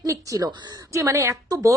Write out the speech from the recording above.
Technique ছিল যে মানে এত বড়।